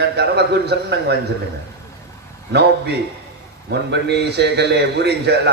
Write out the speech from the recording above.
Karo pagghun senneng panjhennengngan. Nobi, mon bânnè sè kaleburi jhâ'